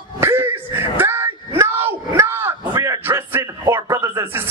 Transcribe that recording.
Peace they know not. We are addressing our brothers and sisters.